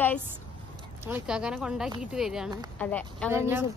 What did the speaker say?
ഞങ്ങൾ ഇക്കാക്കനെ കൊണ്ടാക്കിയിട്ട് വരികയാണ്. അതെ, ഞങ്ങൾ.